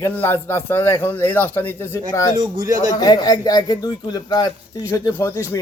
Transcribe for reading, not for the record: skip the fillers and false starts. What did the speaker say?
এখানে রাস্তাটা এখন এই রাস্তা নিতেছি প্রায় 1-2 কিলো, প্রায় 30 হতে 35 মিনিট।